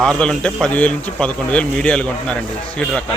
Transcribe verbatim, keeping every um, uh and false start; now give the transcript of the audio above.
ఆరుదలు ఉంటే పదివేలు నుంచి పదకొండు వేలు మీడియాలు కొంటున్నారండి సీడ్ రకాలు.